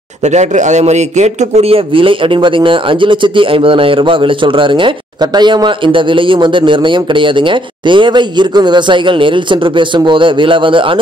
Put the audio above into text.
இந்த டிராக்டர் அதே மாதிரி கேட்கக்கூடிய விலை அப்படின்னு பார்த்தீங்கன்னா 5,50,000 ரூபாய் விலை சொல்றாருங்க. கட்டாயமா இந்த விலையும் வந்து நிர்ணயம் கிடையாதுங்க. தேவை இருக்கும் விவசாயிகள் நேரில் சென்று பேசும்போது விலை வந்து